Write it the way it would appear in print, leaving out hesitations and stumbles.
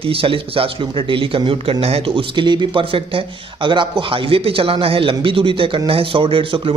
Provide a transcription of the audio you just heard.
30, 40, 50 kilometre daily commute करना है तो उसके लिए भी परफेक्ट है। अगर आपको हाईवे पे चलाना है, लंबी दूरी तय करना है, 100-150 किलोमीटर।